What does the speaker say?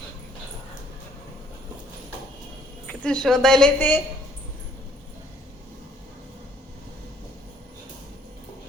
किती शोधायला ते.